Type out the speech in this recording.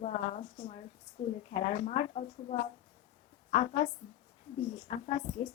বা তোমার স্কুলের খেলার মাঠ অথবা আকাশকে।